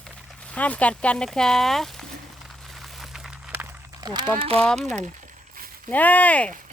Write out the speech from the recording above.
ห้ามกัดกันนะคะ เนี่ยปอมๆนั่น นี่